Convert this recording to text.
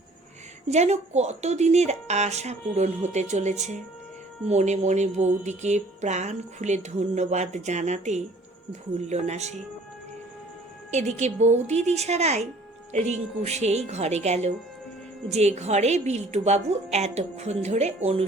যেন কতদিনের আশা পূরণ হতে চলেছে। মনে মনে বৌদিকে প্রাণ খুলে ধন্যবাদ জানাতে ভুলল না সে। এদিকে বৌদির ইশারায় রিঙ্কু সেই ঘরে গেল, যে ঘরে বিল্টুবাবু এতক্ষণ ধরে।